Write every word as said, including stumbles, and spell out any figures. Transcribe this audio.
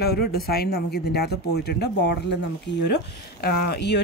ഒരു ഡിസൈൻ നമുക്ക് ഇതിന്റെ അകത്ത് പോയിട്ടുണ്ട്. ബോർഡറിൽ നമുക്ക് ഈ ഒരു ഈ ഒരു.